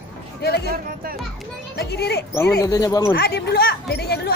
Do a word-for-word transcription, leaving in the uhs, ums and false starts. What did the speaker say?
Dia lagi. Lagi diri. Bangun dedenya, bangun. Ah, diam dulu, ah. Dedenya dulu.